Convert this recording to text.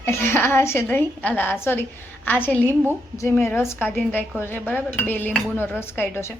એટલે આ છે દહીં, અલા સોરી, આ છે લીંબુ જે મેં રસ કાઢીને રાખ્યો છે, બરાબર? બે લીંબુનો રસ કાઢ્યો છે.